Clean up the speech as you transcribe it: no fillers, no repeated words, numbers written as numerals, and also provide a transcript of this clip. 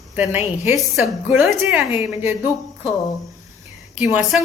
तर नाही, हे सगळं जे आहे म्हणजे दुःख किंवा.